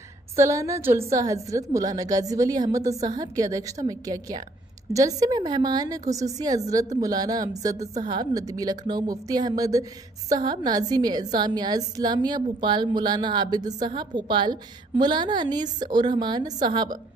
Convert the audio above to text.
सालाना जलसा हजरत मौलाना गाजी वली अहमद साहब की अध्यक्षता में किया गया। जलसे में मेहमान खुसूसी हजरत मौलाना अमजद साहब नदवी लखनऊ, मुफ्ती अहमद साहब नाजिम जामिया इस्लामिया भोपाल, मौलाना आबिद साहब भोपाल, मौलाना अनीस उर रहमान साहब।